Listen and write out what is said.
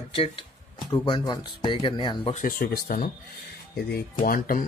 Budget 2.1 స్పీకర్ని unbox చేసి చూపిస్తాను. ఇది క్వాంటమ్.